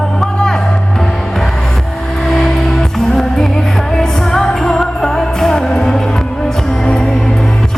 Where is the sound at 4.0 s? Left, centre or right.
Centre.